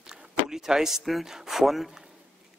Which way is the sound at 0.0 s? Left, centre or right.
Centre.